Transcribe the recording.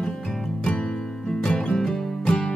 (no speech)